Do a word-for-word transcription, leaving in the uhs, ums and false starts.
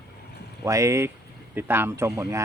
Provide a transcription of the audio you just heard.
ไว้ติดตามชมผลงาน